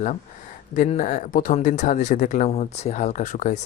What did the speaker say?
দেন প্রথম দিন ছাদ এসে দেখলাম হচ্ছে হালকা শুকাইছে।